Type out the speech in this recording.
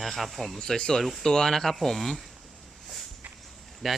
นะครับผมสวยๆทุกตัวนะครับผม ได้